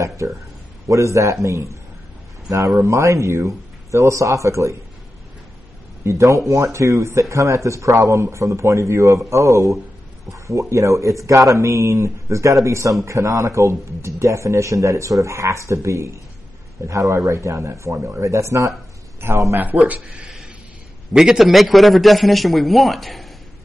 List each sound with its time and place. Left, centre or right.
0.2 s speech: right
2.8 s speech: right
6.0 s speech: right
16.8 s speech: right
19.2 s speech: right
21.1 s a man's voice: centre